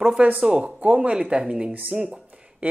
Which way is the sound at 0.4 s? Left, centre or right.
Centre.